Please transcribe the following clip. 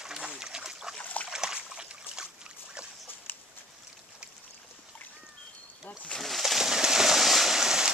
That's great.